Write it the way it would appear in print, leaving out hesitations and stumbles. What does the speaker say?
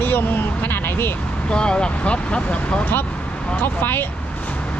นิยมขนาดไหนพี่ ก็ระดับ top ครับระดับ top Top five.